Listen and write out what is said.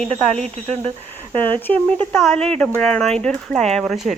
തല ഇട്ടിട്ടുണ്ട്. ചെമ്മീന്റെ തല ഇടുമ്പോഴാണ് അതിന്റെ ഒരു ഫ്ലേവർ ശരി.